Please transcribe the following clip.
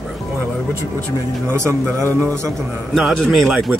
Bro. What you mean? You know something that I don't know or something? No, I just mean like with